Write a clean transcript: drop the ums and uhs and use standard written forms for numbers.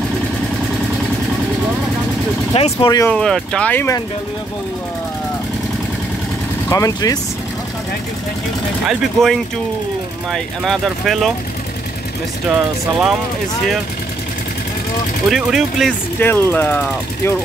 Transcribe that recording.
Thanks for your time and valuable commentaries. Thank you, thank you, thank you. I'll be going to my another fellow, Mr. Salam is here. Would you please tell your